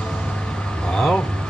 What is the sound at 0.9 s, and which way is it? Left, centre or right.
Speech, centre.